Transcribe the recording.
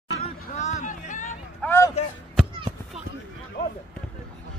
Out!